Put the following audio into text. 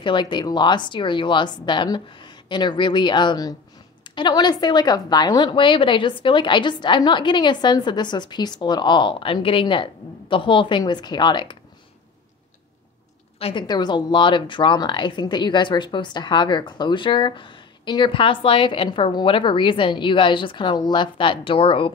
Feel like they lost you or you lost them in a really, I don't want to say like a violent way, but I just feel like I'm not getting a sense that this was peaceful at all. I'm getting that the whole thing was chaotic. I think there was a lot of drama. I think that you guys were supposed to have your closure in your past life, and for whatever reason, you guys just kind of left that door open.